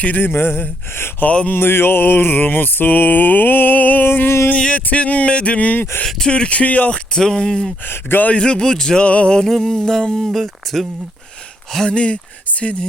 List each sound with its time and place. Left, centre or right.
0.2 s mantra: left
1.2 s speech: left
1.5 s mantra: left
4.0 s mantra: left
4.7 s speech: left
6.1 s speech: centre; by 7.0 s left
7.1 s speech: centre
9.5 s speech: centre
10.2 s speech: centre
11.9 s speech: left